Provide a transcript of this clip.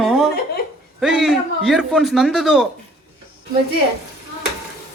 ಏಯ್, ಇಯರ್ಫೋನ್ಸ್ ನಂದದು. ಮಜ್ಜಿ.